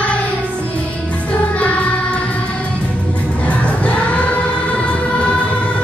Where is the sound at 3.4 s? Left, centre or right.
Left.